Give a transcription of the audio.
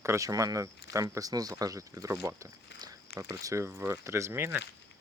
Коротше, у мене темпи сну залежать від роботи. Я працюю в три зміни.